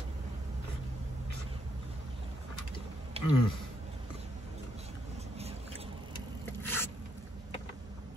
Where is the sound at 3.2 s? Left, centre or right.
Centre.